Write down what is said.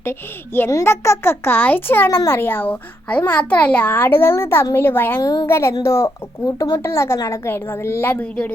എന്തൊക്കെ കാഴ്ചയാണെന്നറിയാവോ? അത് മാത്രമല്ല, ആടുകൾ തമ്മിൽ ഭയങ്കര എന്തോ കൂട്ടുമുട്ടലൊക്കെ നടക്കുമായിരുന്നു. അതെല്ലാം വീഡിയോ.